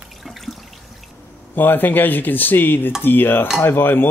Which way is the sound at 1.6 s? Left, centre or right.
Left.